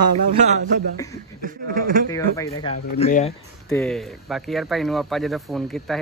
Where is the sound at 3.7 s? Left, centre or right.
Centre.